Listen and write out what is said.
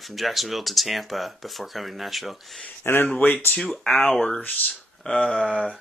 From Jacksonville to Tampa before coming to Nashville, and then wait 2 hours.